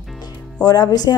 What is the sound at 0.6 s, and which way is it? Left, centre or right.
Speech, left.